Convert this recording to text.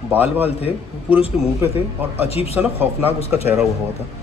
बाल वाल थे वो पूरे उसके मुंह पे थे और अजीब सा ना खौफनाक उसका चेहरा हुआ हुआ था।